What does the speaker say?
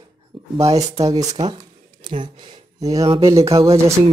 22 तक इसका है। यहाँ पे लिखा हुआ है जैसे।